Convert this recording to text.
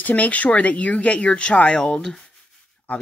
To make sure that you get your child,